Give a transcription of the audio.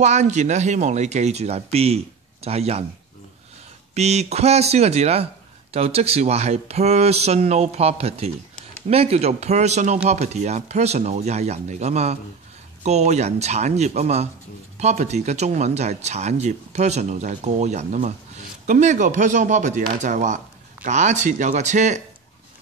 關鍵咧，希望你記住就係 be 就係人，bequest 呢個字咧就即是話係 personal property。咩叫做 personal property 啊？personal 又係人嚟噶嘛，個人產業啊嘛。property 嘅中文就係產業，personal 就係個人啊嘛。咁咩叫 personal property 啊？就係話假設有架車。